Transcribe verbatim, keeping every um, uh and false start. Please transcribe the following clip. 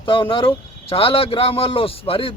ఉన్నారు. చాలా గ్రామాల్లో వరి.